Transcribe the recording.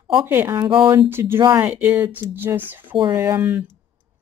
Okay, I'm going to dry it just for